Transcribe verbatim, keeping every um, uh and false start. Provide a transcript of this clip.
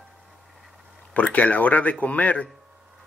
Porque a la hora de comer,